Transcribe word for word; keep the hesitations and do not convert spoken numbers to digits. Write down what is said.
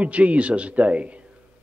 Jesus Day.